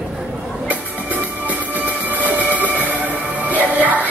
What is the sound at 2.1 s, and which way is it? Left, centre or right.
Music, right.